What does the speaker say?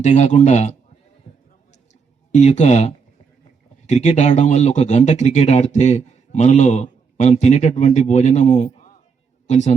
అంతేకాకుండా ఈ యొక్క క్రికెట్ ఆడడం వల్ల ఒక గంట క్రికెట్ ఆడితే మనలో మనం తినేటటువంటి భోజనము కొన్ని.